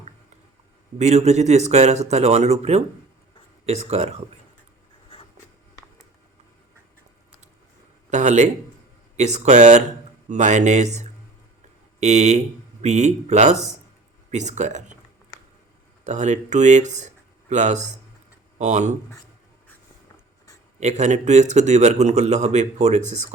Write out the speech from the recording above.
বির উপরে যদি স্কোয়ার আছে, তাহলে ওয়ানের উপরেও স্কোয়ার হবে। তাহলে square minus a b plus b square। তাহলে two x plus one, এখানে টু এক্সকে দুইবার গুণ করলে হবে ফোর এক্স।